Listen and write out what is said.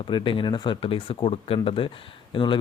Separate എങ്ങനെയാണ് fertiliser കൊടുക്കേണ്ടത് എന്നുള്ള.